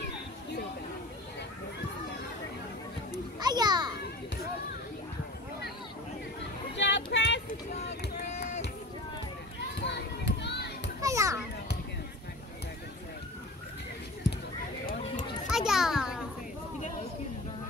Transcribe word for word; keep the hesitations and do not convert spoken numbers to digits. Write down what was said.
Hiya. Good job, Chris. Good job, Chris. Hiya. Hiya.